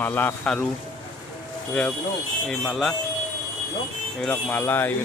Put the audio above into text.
মালা, খাৰু, এই মালা, এইবিলাক মালা।